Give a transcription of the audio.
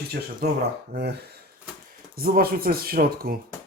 Się cieszę. Dobra. Zobaczmy, co jest w środku.